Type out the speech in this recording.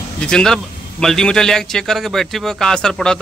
Jitendra, multimeter ले check करके battery पर का असर पड़ा।